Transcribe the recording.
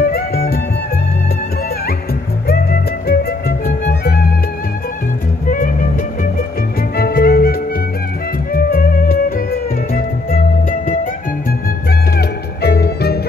(no speech)